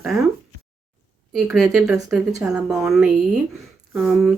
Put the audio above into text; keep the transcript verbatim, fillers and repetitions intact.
ఇక్కడైతే డ్రెస్సులు అయితే చాలా బాగున్నాయి.